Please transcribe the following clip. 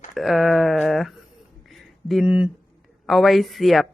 ดินเอาไว้เสียบ